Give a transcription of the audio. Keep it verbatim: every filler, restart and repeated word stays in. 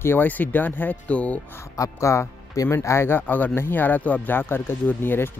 के Y C done है तो आपका पेमेंट आएगा, अगर नहीं आ रहा तो आप जा करके जो नियरेस्ट।